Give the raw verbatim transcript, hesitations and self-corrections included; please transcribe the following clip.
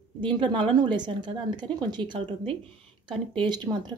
దీంట్లో నల్ల నువ్వులు వేసాను కదా, అందుకని కొంచెం ఈ కలర్ ఉంది, కానీ టేస్ట్ మాత్రం.